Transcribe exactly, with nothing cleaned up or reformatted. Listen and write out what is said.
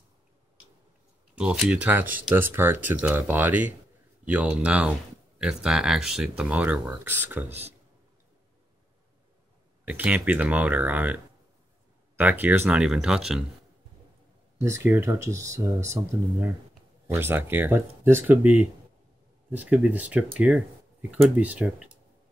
Well, if you attach this part to the body, you'll know if that actually, the motor works, 'cause it can't be the motor. I, that gear's not even touching. This gear touches uh, something in there. Where's that gear? But this could be, this could be the stripped gear. It could be stripped.